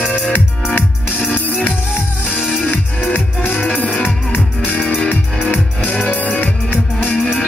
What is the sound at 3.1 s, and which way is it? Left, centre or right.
Music, left.